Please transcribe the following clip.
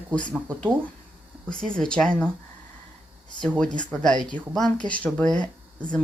Таку смакоту. Усі, звичайно, сьогодні складають їх у банки, щоб